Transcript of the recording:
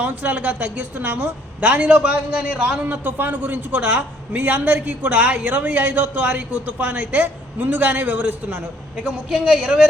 సంవత్సరాలుగా తగ్గిస్తున్నాము. దానిలో భాగంగానే రానున్న తుఫాను గురించి కూడా మీ అందరికీ కూడా 25వ తారీఖు తుఫాన్ అయితే ముందుగానే వివరిస్తున్నాను. ఇక ముఖ్యంగా 20.